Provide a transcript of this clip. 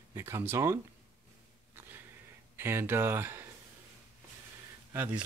It comes on, and I have these